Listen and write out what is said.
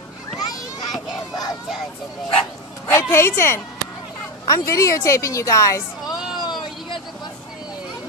Now you guys get closer to me. Hey, Peyton, I'm videotaping you guys. Oh, you guys are busted.